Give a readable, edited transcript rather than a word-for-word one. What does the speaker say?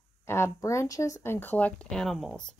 Add branches and collect animals.